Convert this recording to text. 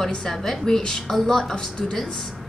47, which a lot of students